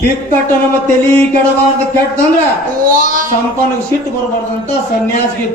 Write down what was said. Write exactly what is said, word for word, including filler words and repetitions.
ಇಕ್ಕಟ್ಟು ನಮ್ಮ ತಲಿ ಕೆಡಬಾರ್ದು. ಕೆಟ್ಟಂದ್ರ ಸಂಪನ್ನಿಗೆ ಸಿಟ್ಟು ಬರಬಾರ್ದಂತ ಸನ್ಯಾಸಿಗೆ.